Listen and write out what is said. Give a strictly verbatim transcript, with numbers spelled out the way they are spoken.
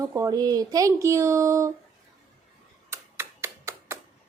করে। Thank you.